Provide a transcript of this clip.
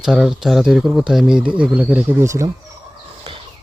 চারা তৈরি করবো, তাই আমি এগুলোকে রেখে দিয়েছিলাম।